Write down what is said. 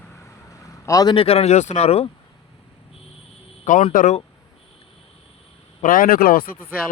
ఆధునీకరణ చేస్తున్నారు. కౌంటరు, ప్రయాణికుల వసతిశాల.